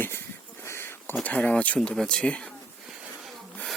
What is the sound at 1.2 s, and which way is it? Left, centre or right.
Speech, centre.